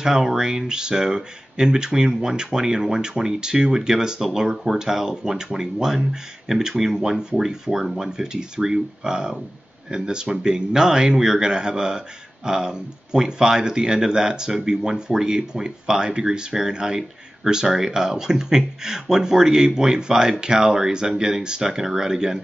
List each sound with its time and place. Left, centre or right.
0.0 s speech: centre
8.2 s speech: centre